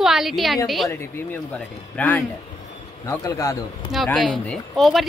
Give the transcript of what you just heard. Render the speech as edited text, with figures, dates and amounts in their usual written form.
Quality అండి. Quality, premium quality, brand, local కాదు, brand ఉంది. ఓవర్.